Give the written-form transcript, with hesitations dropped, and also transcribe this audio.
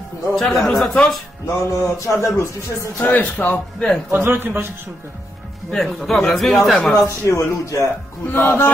No, Czarna bluza coś? No, czarne bluzki, wszyscy To wiesz kto? Wiem kto. Odwróćmy właśnie koszulkę. Wiem kto. Dobra, zmienimy temat. Ja już nie mam siły, ludzie, kurwa. No.